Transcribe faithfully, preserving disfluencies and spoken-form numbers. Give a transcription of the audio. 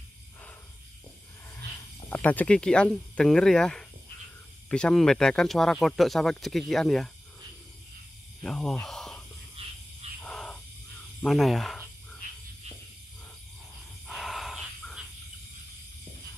Ada cekikian, denger ya. Bisa membedakan suara kodok sama cekikian ya. Ya Allah. Mana ya?